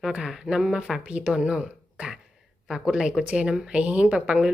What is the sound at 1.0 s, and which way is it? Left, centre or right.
Speech, right.